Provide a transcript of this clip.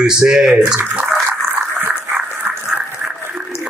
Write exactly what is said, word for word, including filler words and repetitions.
છે.